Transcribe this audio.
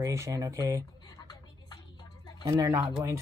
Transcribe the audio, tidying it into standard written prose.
Okay? And they're not going